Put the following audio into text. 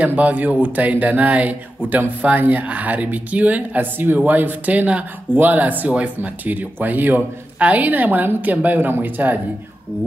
Ambavyo utaenda naye utamfanya aharibikiwe, asiwe wife tena wala asiwe wife material. Kwa hiyo aina ya mwanamke ambaye unamhitaji.